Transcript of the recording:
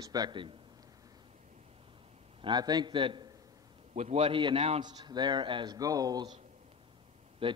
Respect him. And I think that with what he announced there as goals, that